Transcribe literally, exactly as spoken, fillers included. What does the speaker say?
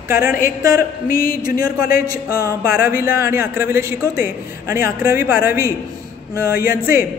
कारण एकतर मी junior college बारावीला आणि अकरावीला शिकवते आणि अकरावी बारावी यांचे.